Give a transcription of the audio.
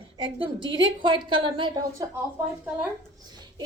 একদম direct white colour না, এটা হচ্ছে off white colour.